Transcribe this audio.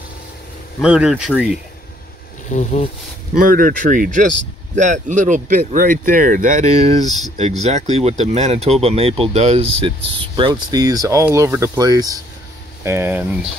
Murder tree. Murder tree. Just that little bit right there. That is exactly what the Manitoba maple does. It sprouts these all over the place, and